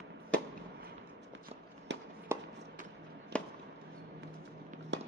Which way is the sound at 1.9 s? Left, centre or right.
Right.